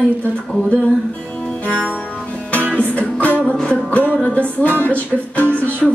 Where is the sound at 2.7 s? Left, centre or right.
Left.